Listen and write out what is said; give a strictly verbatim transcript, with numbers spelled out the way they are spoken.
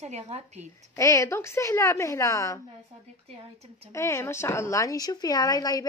Elle est rapide. إيه، donc سهلة مهله. صديقتي راهي تمتم. إيه، ما شاء الله، راني نشوف فيها راهي الله.